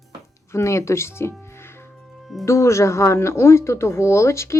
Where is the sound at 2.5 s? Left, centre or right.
Left.